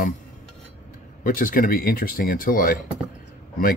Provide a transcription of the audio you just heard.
Which is going to be interesting until I make